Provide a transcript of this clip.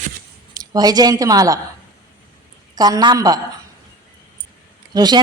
Vyjayanthimala, Kannamba.